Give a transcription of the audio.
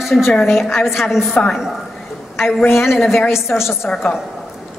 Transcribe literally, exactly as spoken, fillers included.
Journey, I was having fun. I ran in a very social circle.